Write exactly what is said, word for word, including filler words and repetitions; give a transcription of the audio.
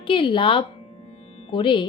কে লাভ করে।